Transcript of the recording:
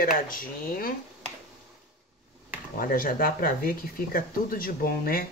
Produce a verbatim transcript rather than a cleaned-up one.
Temperadinho. Olha, já dá pra ver que fica tudo de bom, né?